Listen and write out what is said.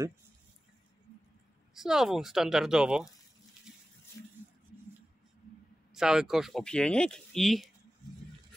Znowu standardowo cały kosz opieniek i